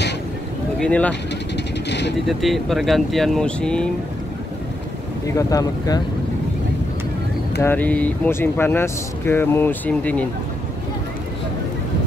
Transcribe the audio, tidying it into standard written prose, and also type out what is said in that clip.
Beginilah detik-detik pergantian musim di kota Mekah, dari musim panas ke musim dingin.